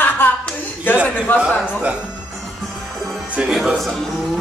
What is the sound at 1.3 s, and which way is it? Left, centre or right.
Speech, left.